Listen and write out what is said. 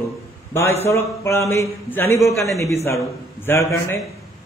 বা ঈশ্বৰক পৰা আমি জানিবৰ কাৰণে নিবিচাৰো, যাৰ কাৰণে।